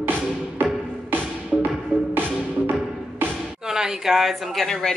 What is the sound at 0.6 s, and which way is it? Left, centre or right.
Music, right.